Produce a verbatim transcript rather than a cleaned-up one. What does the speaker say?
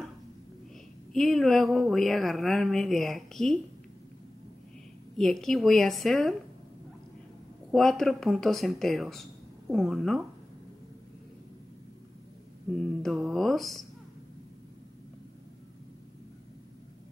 Y luego voy a agarrarme de aquí y aquí voy a hacer cuatro puntos enteros. Uno, dos,